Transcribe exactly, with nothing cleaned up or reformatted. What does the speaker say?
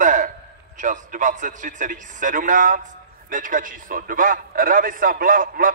Čas dvacet tři celá sedmnáct, dečka číslo dva, Ravisa Vla, Vla.